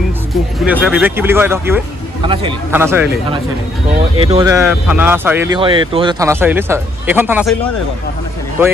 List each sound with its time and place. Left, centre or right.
0.3 s speech: centre